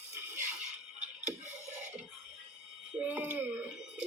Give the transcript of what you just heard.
แม่